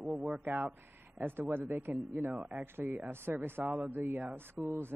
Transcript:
Will work out as to whether they can, you know, actually service all of the schools.